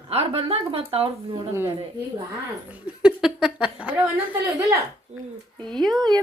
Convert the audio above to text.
ಅವ್ರು ಬಂದಾಗ ಮತ್ತೆ ಅವ್ರದ್ದು ನೋಡೋದು ಬೇರೆ. ಬರೀ ಒಂದೊಂದ್ ತಲೆ ಇದಿಲ್ಲ. ಅಯ್ಯೋ.